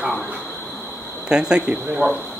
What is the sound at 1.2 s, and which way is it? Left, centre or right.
Speech, centre.